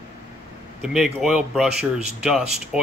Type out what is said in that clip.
The MIG Oilbrusher's dust,